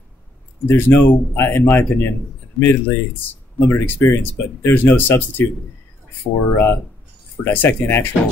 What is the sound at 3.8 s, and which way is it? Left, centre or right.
Speech, left.